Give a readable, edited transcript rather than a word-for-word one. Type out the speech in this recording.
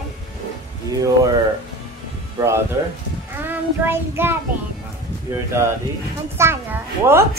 Your brother? Joel Gavin. Your daddy? Manzano. What?